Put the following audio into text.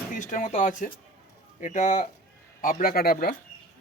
30টার মতো আছে। এটা আবরা কাডাবরা।